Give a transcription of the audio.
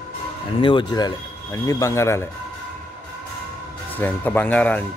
అన్నీ వజ్రాలే, అన్నీ బంగారాలే. అసలు ఎంత బంగారాలు.